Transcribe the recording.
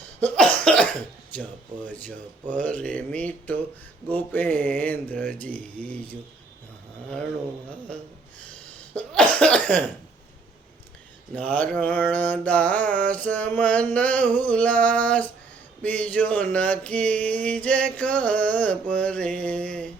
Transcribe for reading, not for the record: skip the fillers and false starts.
જપ જપ રે મીઠો ગોપેન્દ્રજી જો નાણો. નારણ દાસ મન હુલાસ, બીજો ન કીજે ખપરે.